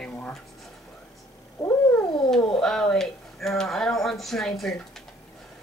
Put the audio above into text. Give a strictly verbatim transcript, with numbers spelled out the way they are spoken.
Anymore. Ooh, oh wait. No, I don't want sniper.